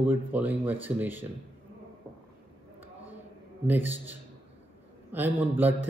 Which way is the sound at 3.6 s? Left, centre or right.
Centre.